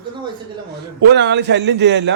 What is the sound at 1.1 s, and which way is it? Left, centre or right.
Speech, right.